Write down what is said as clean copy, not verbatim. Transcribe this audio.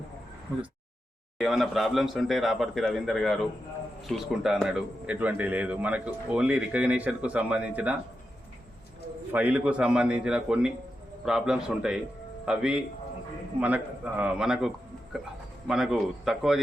ఏమైనా ప్రాబ్లమ్స్ ఉంటే రాపర్తి రవీందర్ గారు చూసుకుంటా అన్నాడు. ఎటువంటి లేదు. మనకు ఓన్లీ రికగ్నిషన్కు సంబంధించిన ఫైల్కు సంబంధించిన కొన్ని ప్రాబ్లమ్స్ ఉంటాయి. అవి మనకు తక్కువ.